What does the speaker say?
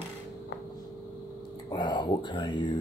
What can I use?